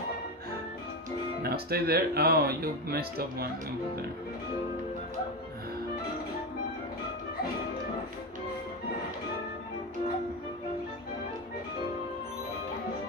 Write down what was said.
Now stay there. Oh, you messed up one over there.